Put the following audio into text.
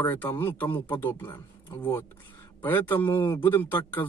там, ну, тому подобное. Вот. Поэтому будем так.